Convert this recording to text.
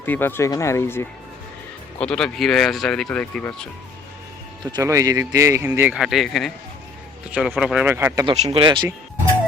দেখতেই পাচ্ছ এখানে। আর এই যে কতটা ভিড় হয়ে আছে চারিদিকটা দেখতেই পাচ্ছ। তো চলো এই যে দিক দিয়ে এখান দিয়ে ঘাটে এখানে, তো চলো ফটাফট একবার ঘাটটা দর্শন করে আসি।